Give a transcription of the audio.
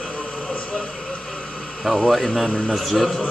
ها هو إمام المسجد.